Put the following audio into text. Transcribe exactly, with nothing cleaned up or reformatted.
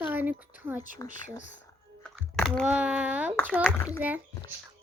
Tane kutu açmışız. Wow, çok güzel.